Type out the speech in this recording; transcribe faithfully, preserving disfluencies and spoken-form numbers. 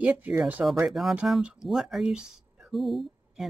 If you're gonna celebrate Valentine's, what are you, who and